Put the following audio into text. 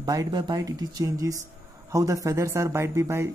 Byte by byte it changes, how the feathers are byte by byte.